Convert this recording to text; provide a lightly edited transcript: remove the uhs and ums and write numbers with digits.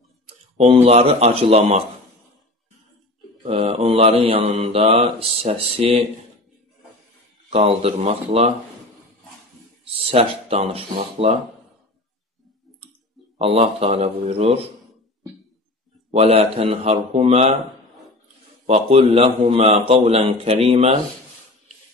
Onları acılamaq, onların yanında səsi qaldırmaqla, sərt danışmaqla. Allah Teala buyurur: "Və la tenharhuma və qul ləhumə qawlan kərimə."